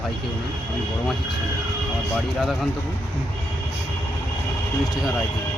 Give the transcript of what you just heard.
ভাই কেউ নেই, আমি বড় মাসির ছেলে। আমার বাড়ি রাধাকান্তপুর, পুলিশ স্টেশন রায়দিঘি।